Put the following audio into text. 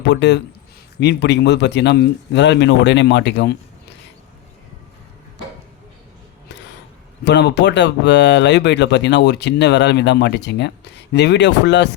போட்டு மீன் பிடிக்கும்போது பார்த்திங்கன்னா விரால் மீன் உடனே மாட்டிக்கும். இப்போ நம்ம போட்ட லைவ் பைட்டில் பார்த்திங்கன்னா ஒரு சின்ன விரால் மீன் தான் மாட்டிச்சிங்க. இந்த வீடியோ ஃபுல்லாக.